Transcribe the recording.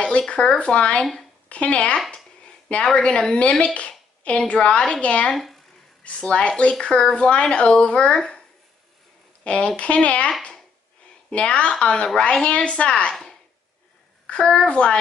Slightly curved line, connect. Now we're going to mimic and draw it again. Slightly curved line over and connect. Now on the right hand side, curved line.